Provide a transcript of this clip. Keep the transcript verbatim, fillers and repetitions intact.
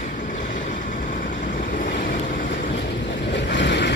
(no speech)